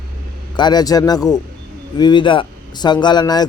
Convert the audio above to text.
కార్యాచరణకు వివిధ సంఘాల నాయకులు.